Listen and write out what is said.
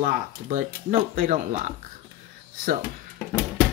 Locked, but nope, they don't lock. So.